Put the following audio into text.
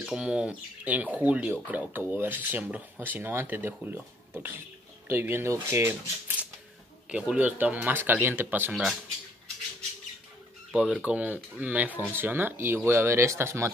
Como en julio creo que voy a ver si siembro, o si no antes de julio, porque estoy viendo que julio está más caliente para sembrar. Voy a ver cómo me funciona y voy a ver estas matas.